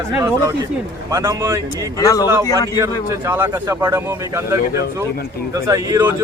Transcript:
మనము ఈ కేసులో 1 ఇయర్ నుంచి చాలా కష్టపడము, మీకు అందరికీ తెలుసా. ఈ రోజు.